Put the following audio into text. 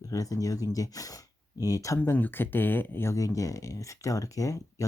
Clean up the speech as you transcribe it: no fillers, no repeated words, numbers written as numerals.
그래서 이제 여기 이제 이 1106회 때에 여기 이제 숫자가 이렇게.